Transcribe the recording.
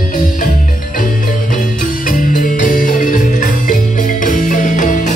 (no speech)